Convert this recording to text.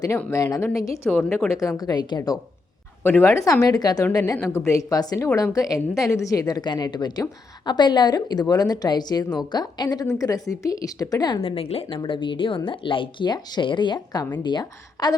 വേണമെന്നുണ്ടെങ്കിൽ ചോറിന്റെ കൂടെയൊക്കെ നമുക്ക് കഴിക്കാം കേട്ടോ. ഒരുപാട് സമയം എടുക്കാത്തതുകൊണ്ട് തന്നെ നമുക്ക് ബ്രേക്ക്ഫാസ്റ്റിന്റെ കൂടെ നമുക്ക് എന്തായാലും ഇത് ചെയ്തെടുക്കാനായിട്ട് പറ്റും. അപ്പോൾ എല്ലാവരും ഇതുപോലെ ഒന്ന് ട്രൈ ചെയ്ത് നോക്കുക. എന്നിട്ട് നിങ്ങൾക്ക് റെസിപ്പി ഇഷ്ടപ്പെടുകയാണെന്നുണ്ടെങ്കിൽ നമ്മുടെ വീഡിയോ ഒന്ന് ലൈക്ക് ചെയ്യുക, ഷെയർ ചെയ്യുക, കമൻറ്റ് ചെയ്യുക.